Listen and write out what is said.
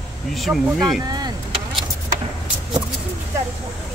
20무미. 이거보다는 그 20미짜리.